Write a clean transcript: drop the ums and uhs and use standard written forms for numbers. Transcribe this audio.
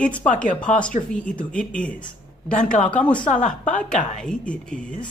It's pakai apostrophe itu it is. Dan kalau kamu salah pakai it is,